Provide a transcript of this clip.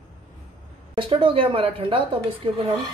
custard हो गया हमारा ठंडा, तो अब इसके ऊपर हम